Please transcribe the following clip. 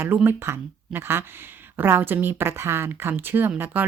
รูปไม่ผันนะคะ เราจะมีประธานคำเชื่อมแล้วก็